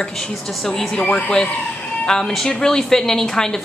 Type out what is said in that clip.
Because she's just so easy to work with. And she would really fit in any kind of